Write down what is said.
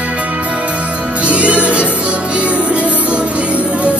Beautiful, beautiful, beautiful.